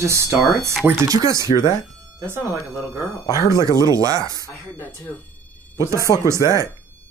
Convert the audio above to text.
Just starts. Wait, did you guys hear that? That sounded like a little girl. I heard like a little laugh. I heard that too. What the fuck was that?